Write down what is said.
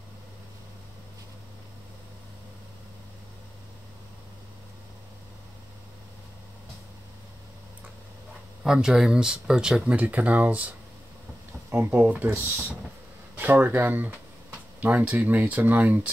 I'm James, Boatshed Midi Canals, on board this Korrigan 19 metre